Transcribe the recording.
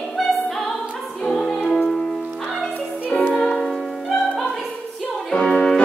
In questa occasione ha di se stessa troppa presunzione.